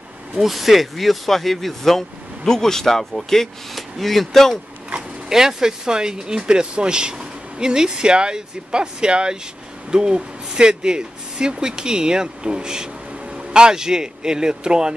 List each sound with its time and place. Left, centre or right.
0.4 s speech: centre
5.3 s speech: centre